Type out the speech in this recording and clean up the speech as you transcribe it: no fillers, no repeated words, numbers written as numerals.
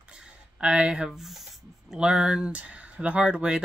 I have learned the hard way.